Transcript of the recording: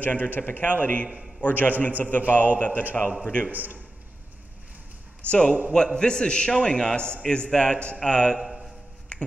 Gender typicality or judgments of the vowel that the child produced. So what this is showing us is that